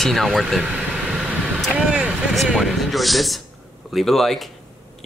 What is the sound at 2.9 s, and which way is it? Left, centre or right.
Speech, centre.